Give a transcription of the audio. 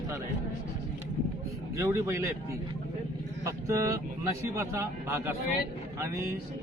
आहे. जेवढी बैल आहेत ती फक्त नशिबाचा भाग असतो आणि.